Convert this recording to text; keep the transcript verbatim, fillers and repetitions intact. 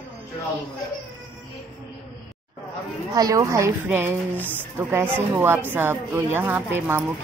Hello hi friends, तो कैसे हो आप सब। तो यहाँ पे मामू।